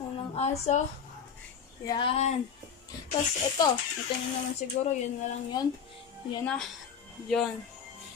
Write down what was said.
Unang aso. Yan. Tapos ito. Ito na naman siguro. Yan na lang yun. Yan na. Yun.